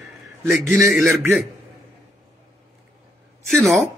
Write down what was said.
les Guinéens et leurs biens. Sinon,